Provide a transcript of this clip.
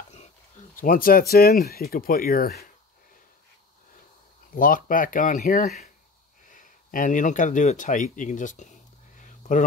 So once that's in, you can put your lock back on here, and you don't got to do it tight. You can just put it